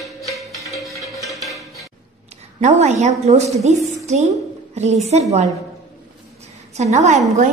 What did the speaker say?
Now I have closed the steam releaser valve. So now I am going